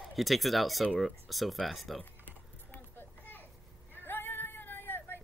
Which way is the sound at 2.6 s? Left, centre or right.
Left.